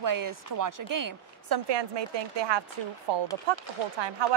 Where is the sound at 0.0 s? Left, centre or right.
Right.